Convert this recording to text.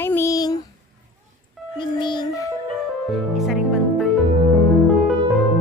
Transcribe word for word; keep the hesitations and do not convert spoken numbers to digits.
Hi, Ming! Ming Ming! Isa ring bantay.